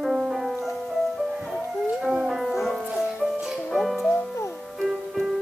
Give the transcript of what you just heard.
(no speech)